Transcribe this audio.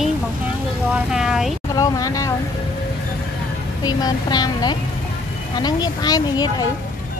បង្ហាញរួចរាល់ហើយគីឡូប៉ុន្មានដែរអូន? 25,000ណា។ អាហ្នឹងងៀតផ្អែមឬងៀតអី?